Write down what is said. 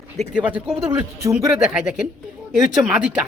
দেখতে পাচ্ছেন কবুতরগুলো জুম করে দেখায়, দেখেন এই হচ্ছে মাদিটা।